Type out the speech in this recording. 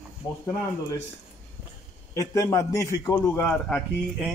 Mostrándoles este magnífico lugar aquí en